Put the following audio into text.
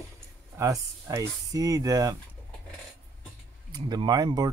As I see, the mainboard